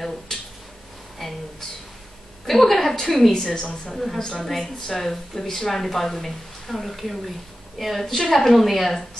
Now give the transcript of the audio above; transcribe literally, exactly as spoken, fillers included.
And I think we're going to have two Misas on, Sun- on We'll have two Misas. Sunday, so we'll be surrounded by women. How lucky are we? Yeah, it should happen on the uh,